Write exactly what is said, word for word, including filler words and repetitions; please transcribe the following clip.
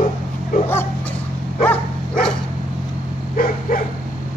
(no speech)